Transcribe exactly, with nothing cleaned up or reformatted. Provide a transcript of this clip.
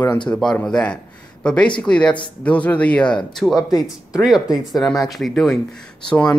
Onto the bottom of that. But basically, that's those are the uh, two updates, three updates that I'm actually doing. So I'm